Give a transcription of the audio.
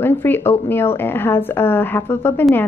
Gluten-free oatmeal. It has a half of a banana.